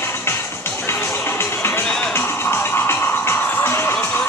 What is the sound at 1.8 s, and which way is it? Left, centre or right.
Music, centre.